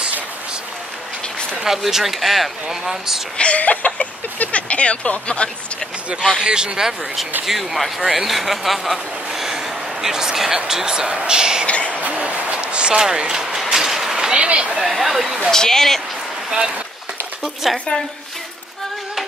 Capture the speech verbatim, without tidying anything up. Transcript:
Could probably drink ample Monster. Ample Monster. This is a Caucasian beverage, and you, my friend, you just can't do such. Sorry. Damn it. Where the hell are you going? Janet. Oops, sorry. Sorry.